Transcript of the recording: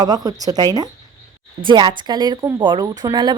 অবাক হচ্ছ তাই না, যে আজকাল এরকম বড় উঠোনালা।